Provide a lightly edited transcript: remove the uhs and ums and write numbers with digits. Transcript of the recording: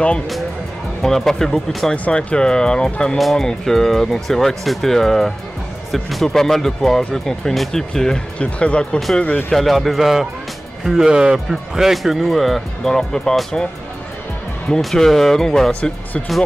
Jambes. On n'a pas fait beaucoup de 5-5 à l'entraînement, donc c'est vrai que c'était plutôt pas mal de pouvoir jouer contre une équipe qui est très accrocheuse et qui a l'air déjà plus près que nous dans leur préparation. Donc voilà, c'est toujours